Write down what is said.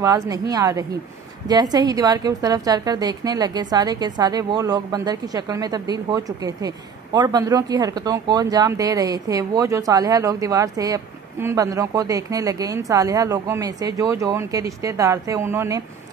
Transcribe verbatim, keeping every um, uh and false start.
आवाज़ नहीं आ रही। जैसे ही दीवार के उस तरफ चढ़कर देखने लगे, सारे के सारे वो लोग बंदर की शक्ल में तब्दील हो चुके थे और बंदरों की हरकतों को अंजाम दे रहे थे। वो जो सालिहा लोग दीवार से उन बंदरों को देखने लगे। इन सालिहा लोगों में से जो जो उनके रिश्तेदार थे, उन्होंने।